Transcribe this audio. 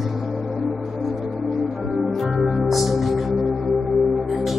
Stupid.